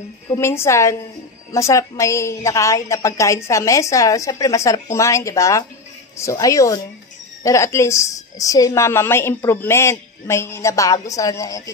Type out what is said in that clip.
Kung minsan, masarap may nakain na pagkain sa mesa. Siyempre, masarap kumain, di ba? So, ayun. Pero at least, si mama may improvement. May nabago sa kanya.